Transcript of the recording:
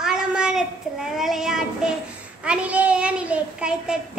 ஆலமரத்துல விளையாட்டு, அணிலே அணிலே கைத்தட்டு.